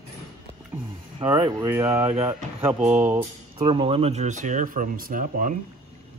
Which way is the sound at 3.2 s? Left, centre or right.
Centre.